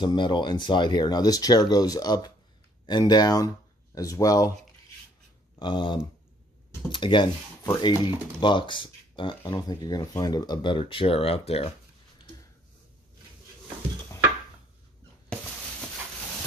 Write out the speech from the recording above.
Some metal inside here. Now this chair goes up and down as well. Again, for 80 bucks, I don't think you're going to find a better chair out there.